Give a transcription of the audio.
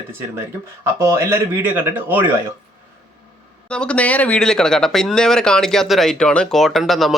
എത്തിച്ചേരുന്നതായിരിക്കും. അപ്പോൾ എല്ലാവരും വീഡിയോ കണ്ടിട്ട് ഓടി വായോ. നമുക്ക് നേരെ വീഡിയോയിലേക്ക് കടക്കാം. അപ്പോൾ ഇന്നേ വരെ കാണിക്കാത്തൊരു ഐറ്റമാണ് കോട്ടന്റെ.